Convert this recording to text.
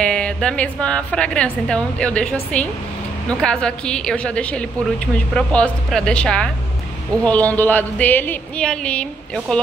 Da mesma fragrância, então eu deixo assim. No caso aqui, eu já deixei ele por último de propósito pra deixar o roll-on do lado dele. E ali eu coloquei.